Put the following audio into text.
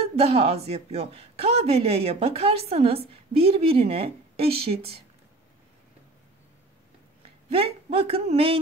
Daha az yapıyor. K ve L'ye bakarsanız birbirine eşit. Ve bakın M.